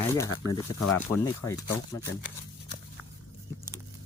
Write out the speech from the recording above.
ายากเลยจ้ะ เพราะว่าฝนไม่ค่อยตกนะจ๊ะ